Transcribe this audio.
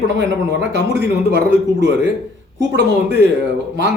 பண்ணும்போது என்ன பண்ணுவார்னா, கமருதீன் வந்து வர்றதுக்கு கூப்பிடுவாரு. கூப்பிடும்போது வந்து வாங்க.